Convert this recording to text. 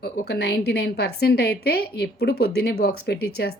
ఒక 99% అయితే ఎప్పుడు పొద్దున్నే బాక్స్ పెట్టిచ్చేస్తాను.